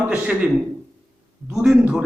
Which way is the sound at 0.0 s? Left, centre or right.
Right.